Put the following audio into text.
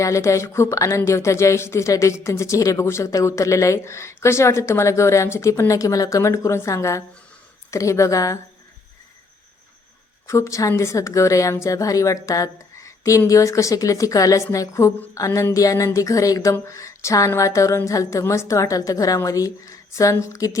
आले त्या दिवशी खूप आनंदी होत्या. ज्या दिवशी तिसऱ्या दिवशी त्यांचे चेहरे बघू शकता उतरलेले आहे. कसे वाटतात तुम्हाला गौरी आमचे ते पण नक्की मला कमेंट करून सांगा. तर हे बघा, खूप छान दिसत गौराई आमच्या, भारी वाटतात. 3 दिवस कसे केले ते कळालंच नाही. खूप आनंदी आनंदी घर एकदम छान वातावरण झालं, मस्त वाटाल घरामध्ये. सण किती.